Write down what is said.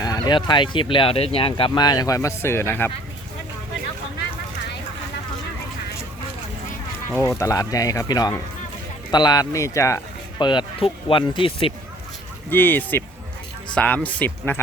เดี๋ยวถ่ายคลิปแล้วเดี๋ยวย่างกลับมายังค่อยมาซื้อนะครับ เพิ่นเอาของน้ามาขายเพิ่นเอาของน้าไปขาย โอ้ตลาดใหญ่ครับพี่น้อง ตลาดนี่จะเปิดทุกวันที่ 10 20 30 นะครับ